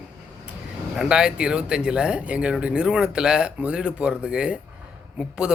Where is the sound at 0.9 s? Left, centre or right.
Centre.